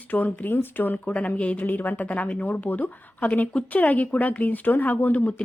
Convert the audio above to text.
Stone, green stone ಕೂಡ ನಮಗೆ ಇದರಲ್ಲಿ ಇರುವಂತದ್ದನ್ನ ನಾವು ನೋಡಬಹುದು. ಹಾಗೆಯೇ ಕುಚ್ಚಲಾಗಿ ಕೂಡ ಗ್ರೀನ್ ಸ್ಟೋನ್ ಹಾಗೂ ಒಂದು ಮುತ್ತಿನ.